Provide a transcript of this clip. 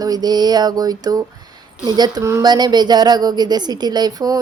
ಇದೇ ಆಗೋಯ್ತು. ನಿಜ ತುಂಬಾ ಬೇಜಾರಾಗೋಗಿದೆ ಸಿಟಿ ಲೈಫು.